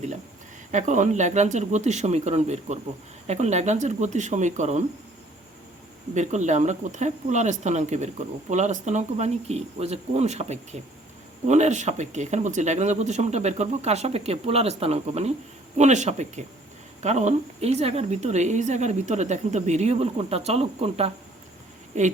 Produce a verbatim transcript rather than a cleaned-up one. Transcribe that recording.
দিলাম। এখন ল্যাগ্রাঞ্জের গতির সমীকরণ বের করব। এখন ল্যাগ্রাঞ্জের গতির সমীকরণ বের করলে আমরা কোথায় পোলার স্থানাঙ্কে বের করব। পোলার স্থানাঙ্ক মানে কি? ওই যে কোণ সাপেক্ষে, কোণের সাপেক্ষে। এখানে বলছি ল্যাগ্রাঞ্জের গতি সমীকরণটা বের করবো কার সাপেক্ষে? পোলার স্থানাঙ্ক মানে কোণের সাপেক্ষে। কারণ এই জায়গার ভিতরে এই জায়গার ভিতরে দেখেন তো ভেরিয়েবল কোনটা, চলক কোনটা? এই।